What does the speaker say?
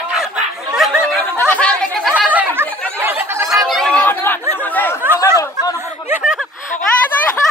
Saya.